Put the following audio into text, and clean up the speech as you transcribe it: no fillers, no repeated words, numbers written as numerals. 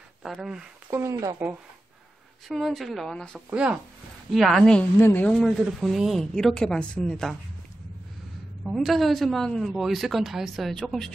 나름 꾸민다고 신문지를 넣어놨었고요. 이 안에 있는 내용물들을 보니 이렇게 많습니다. 혼자 살지만 뭐 있을 건 다 했어요. 조금씩.